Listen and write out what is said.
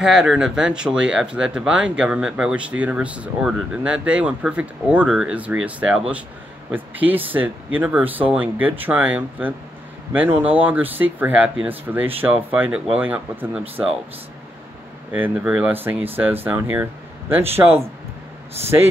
Pattern eventually after that divine government by which the universe is ordered. In that day when perfect order is reestablished, with peace universal and good triumphant, men will no longer seek for happiness, for they shall find it welling up within themselves. And the very last thing he says down here, then shall